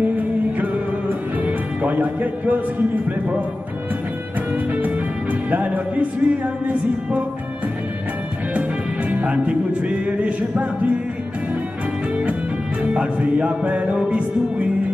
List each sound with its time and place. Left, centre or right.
0.2 s music: right
4.7 s music: right
9.1 s music: right
12.8 s music: right